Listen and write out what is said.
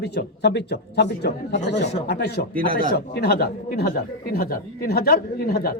2600, 2600, 2600, 2700, 2800, 2800, 3000, 3000, 3000, 3000, 3000।